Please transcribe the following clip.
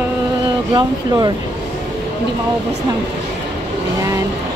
Ground floor. Hindi maubos ng ayan.